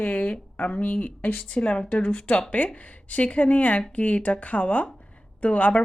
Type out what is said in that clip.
আমি এসেছিলাম একটা রুফটপে, সেখানেই আর কি এটা খাওয়া। তো আবার।